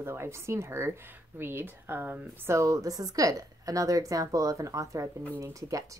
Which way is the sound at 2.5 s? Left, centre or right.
Right.